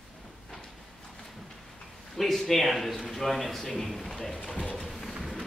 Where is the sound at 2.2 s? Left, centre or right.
Centre.